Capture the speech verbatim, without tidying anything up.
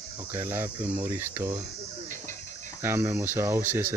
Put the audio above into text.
Okay, lap em ori store. Kam em also houses.